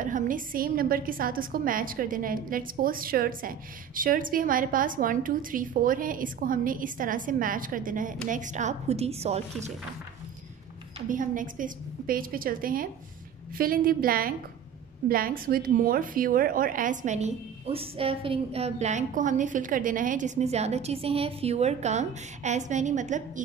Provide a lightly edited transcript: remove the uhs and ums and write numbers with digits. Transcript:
हमने same number के साथ उसको मैच कर देना है। Let's suppose shirts हैं, शर्ट्स भी हमारे पास 1 2 3 4 हैं, इसको हमने इस तरह से मैच कर देना है। नेक्स्ट आप खुद ही सॉल्व कीजिएगा। अभी हम नेक्स्ट पेज पे चलते हैं। Fill in the blanks with more, fewer और एज मैनी। उस फिलिंग ब्लैंक को हमने फिल कर देना है जिसमें ज़्यादा चीज़ें हैं, फ्यूअर कम, एज मैनी मतलब।